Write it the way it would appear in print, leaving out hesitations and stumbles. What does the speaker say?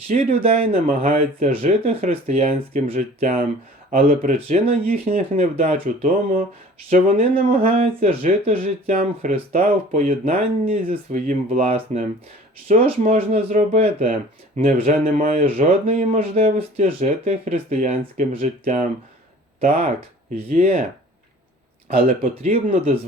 Людей намагаються жити християнським життям, але причина їхніх невдач у тому, що вони намагаються жити життям Христа в поєднанні зі своїм власним. Що ж можна зробити? Невже немає жодної можливості жити християнським життям? Так, є. Але потрібно дозволити.